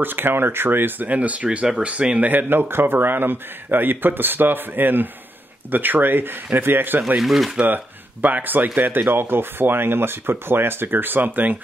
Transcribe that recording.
Worst counter trays the industry's ever seen. They had no cover on them. You put the stuff in the tray, and if you accidentally move the box like that, they'd all go flying unless you put plastic or something.